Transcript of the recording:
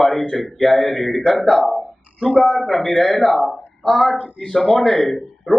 વાળી જગ્યાએ રેડ કરતા જુગાર રમી રહેલા આઠ ઈસમોને.